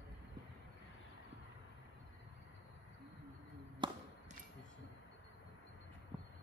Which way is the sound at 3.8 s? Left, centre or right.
Centre.